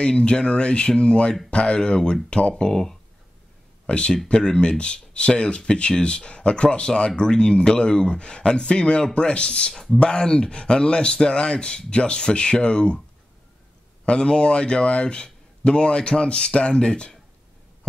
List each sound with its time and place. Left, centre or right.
0.0 s speech: left
14.0 s speech: left